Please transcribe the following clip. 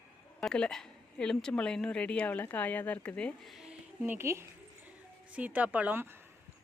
பார்க்கல, எலுமிச்சம்பழம் இன்னும் ரெடி ஆகலை, காயாக தான் இருக்குது. இன்றைக்கி சீத்தாப்பழம்.